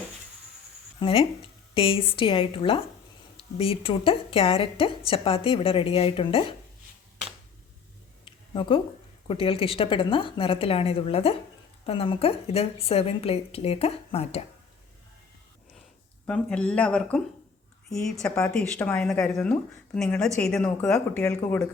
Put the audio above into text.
അങ്ങനെ ടേസ്റ്റി ആയിട്ടുള്ള beetroot carrot ചപ്പാത്തി ഇവിടെ റെഡിയായിട്ടുണ്ട്. നോക്കൂ, കുട്ടികൾക്ക് ഇഷ്ടപ്പെടുന്ന നിറത്തിലാണിതുള്ളത്. അപ്പം നമുക്ക് ഇത് സെർവിങ് പ്ലേറ്റിലേക്ക് മാറ്റാം. അപ്പം എല്ലാവർക്കും ഈ ചപ്പാത്തി ഇഷ്ടമായെന്ന് കരുതുന്നു. അപ്പം നിങ്ങൾ ചെയ്ത് നോക്കുക, കുട്ടികൾക്ക് കൊടുക്കുക.